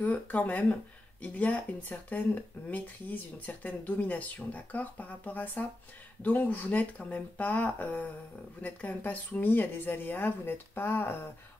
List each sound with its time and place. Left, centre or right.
0.0 s speech: centre